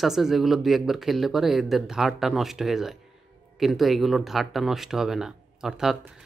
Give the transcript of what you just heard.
আছে যেগুলো দুই একবার খেললে পরে এদের ধারটা নষ্ট হয়ে যায়, কিন্তু এগুলোর ধারটা নষ্ট হবে না। অর্থাৎ।